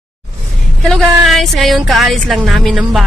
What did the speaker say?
Hello guys! Ngayon kaalis lang namin ng bahay.